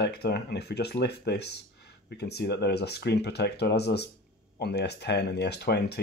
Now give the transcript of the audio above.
And if we just lift this, we can see that there is a screen protector, as is on the S10 and the S20.